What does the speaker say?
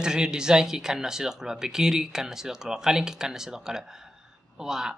Designkii, kanna sidoo kale waa bakeeri, kanna sidoo kale waa qalinki, kanna sidoo kale waa.